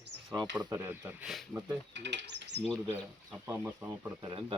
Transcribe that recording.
ಶ್ರಮ ಪಡ್ತಾರೆ ಅಂತ ಅರ್ಥ. ಮತ್ತು ಮೂರು ಅಪ್ಪ ಅಮ್ಮ ಶ್ರಮ ಪಡ್ತಾರೆ ಅಂತ.